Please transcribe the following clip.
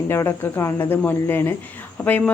അവിടെയൊക്കെ കാണുന്നത് മൊല്ലയാണ്. അപ്പോൾ ഈ